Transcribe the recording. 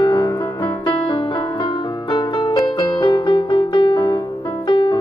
(no speech)